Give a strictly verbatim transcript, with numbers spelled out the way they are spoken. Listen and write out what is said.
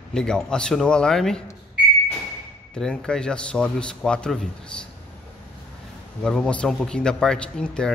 Legal, acionou o alarme, tranca e já sobe os quatro vidros. Agora vou mostrar um pouquinho da parte interna.